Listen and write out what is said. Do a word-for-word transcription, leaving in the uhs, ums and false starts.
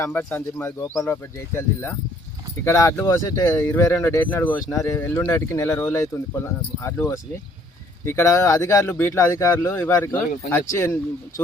అంబటి సందీప్, మాది గోపాలరావుపేట, జగిత్యాల జిల్లా. ఇక్కడ అడ్లు పోసి టే- ఇరవై రెండు డేట్ నాడు కోసిన, రే- ఎల్లుండికి నెల రోజులు అవుతుంది పొలం అడ్లు పోసి. ఇక్కడ అధికారులు, బీట్ల అధికారులు ఇవరకు వచ్చి.